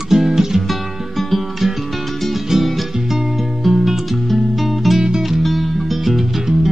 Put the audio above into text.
(no speech)